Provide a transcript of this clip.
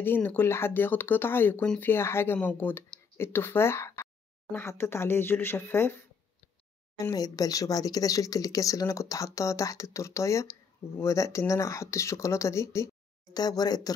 دي ان كل حد ياخد قطعة يكون فيها حاجة موجودة. التفاح أنا حطيت عليه جيلو شفاف عشان ما يتبلش، وبعد كده شلت الأكياس اللي أنا كنت حطاها تحت التورتايه، وبدات ان أنا أحط الشوكولاتة دي بورقه.